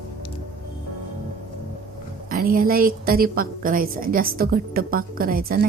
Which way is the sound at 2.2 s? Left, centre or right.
Right.